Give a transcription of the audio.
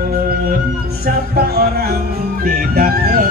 Siapa orang tidak.